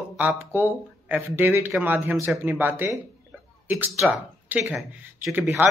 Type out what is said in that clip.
आपको एफिडेविट के माध्यम से अपनी बातें एक्स्ट्रा, ठीक है, क्योंकि बिहार।